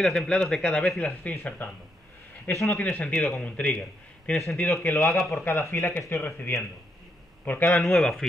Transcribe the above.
Filas de empleados de cada vez y las estoy insertando. Eso no tiene sentido con un trigger. Tiene sentido que lo haga por cada fila que estoy recibiendo. Por cada nueva fila.